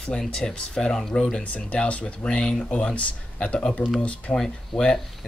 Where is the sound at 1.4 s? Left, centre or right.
Left.